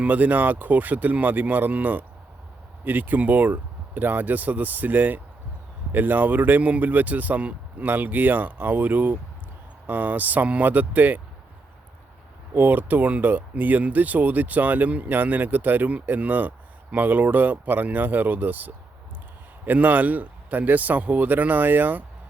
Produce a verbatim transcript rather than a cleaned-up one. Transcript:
ജന്മദിനാഘോഷത്തിൽ മതിമറന്ന് ഇരിക്കുമ്പോൾ രാജസദസ്സിലെ എല്ലാവരുടെയും മുമ്പിൽ വെച്ച് സം നൽകിയ ആ ഒരു സമ്മതത്തെ ഓർത്തുകൊണ്ട് നീ എന്ത് ചോദിച്ചാലും ഞാൻ നിനക്ക് തരും എന്ന് മകളോട് പറഞ്ഞ ഹെറോദസ്, എന്നാൽ തന്റെ സഹോദരനായ